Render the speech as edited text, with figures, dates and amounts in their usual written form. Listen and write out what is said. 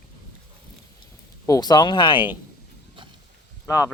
ปลูกสองไฮ่ รอบ